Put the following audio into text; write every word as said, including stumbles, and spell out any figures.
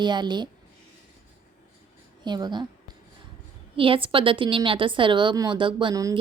आले. हे बघा, याच पद्धतीने मी आता सर्व मोदक बनवून.